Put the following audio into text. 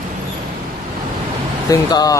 ซึ่งก็